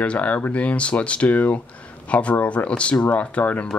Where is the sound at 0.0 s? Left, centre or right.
Centre.